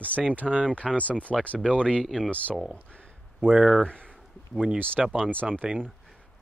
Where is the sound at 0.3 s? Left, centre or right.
Right.